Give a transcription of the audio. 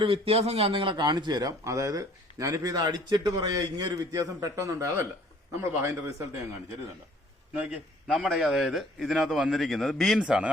ഒരു വ്യത്യാസം ഞാൻ നിങ്ങളെ കാണിച്ചു തരാം. അതായത് ഞാനിപ്പോൾ ഇത് അടിച്ചിട്ട് പറയാ ഇങ്ങനൊരു വ്യത്യാസം പെട്ടെന്നുണ്ട്, അതല്ല, നമ്മൾ അതിന്റെ റിസൾട്ട് ഞാൻ കാണിച്ചു തരുന്നുണ്ട്. നോക്കി, നമ്മുടെ അതായത് ഇതിനകത്ത് വന്നിരിക്കുന്നത് ബീൻസാണ്.